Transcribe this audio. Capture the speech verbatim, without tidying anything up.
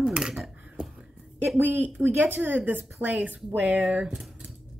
It, we, we get to this place where